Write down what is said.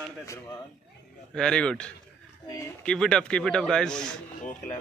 Very good. Keep it up, keep it up, guys.